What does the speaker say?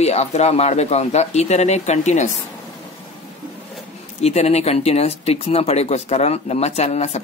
ಯಾವ ಥರ ಮಾಡಬೇಕು ಅಂತ. ಈ ಥರನೇ ಕಂಟಿನ್ಯೂಸ್ ಟ್ರಿಕ್ಸ್ನ ಪಡೆಯೋಕ್ಕೋಸ್ಕರ ನಮ್ಮ ಚಾನಲ್ನ.